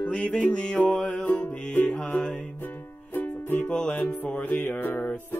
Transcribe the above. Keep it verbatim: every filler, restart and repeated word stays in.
Leaving the oil behind, for people and for the earth.